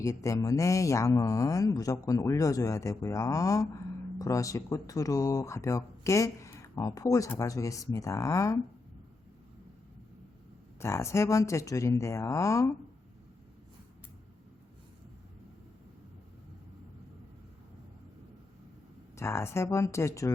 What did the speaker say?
이기 때문에 양은 무조건 올려줘야 되고요. 브러쉬 끝으로 가볍게 폭을 잡아주겠습니다. 자, 세 번째 줄인데요. 자, 세 번째 줄.